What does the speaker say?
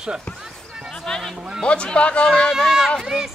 Bordje pakken alweer, nee naar achterin.